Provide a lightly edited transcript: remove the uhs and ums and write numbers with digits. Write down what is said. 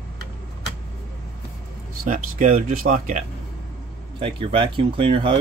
Snaps together just like that. Take your vacuum cleaner hose.